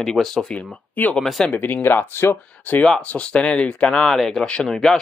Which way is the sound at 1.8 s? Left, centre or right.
Left.